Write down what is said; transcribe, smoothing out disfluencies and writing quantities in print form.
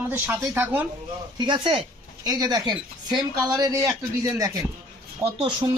আমাদের সাথেই থাকুন, ঠিক আছে? এই যে দেখেন, সেম কালারের এই একটা ডিজাইন দেখেন কত সুন্দর।